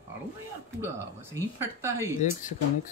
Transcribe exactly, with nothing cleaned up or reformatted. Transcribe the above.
फाड़ो ना यार पूरा, वैसे ही फटता है। एक सेकंड एक।